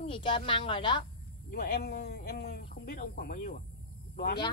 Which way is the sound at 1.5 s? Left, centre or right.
Left.